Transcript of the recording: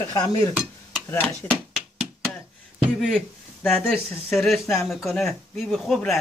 خمیر رشید. بی‌بی دادش سرش نمی‌کنه. بی‌بی خوب.